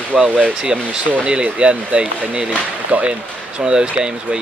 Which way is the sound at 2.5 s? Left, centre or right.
Right.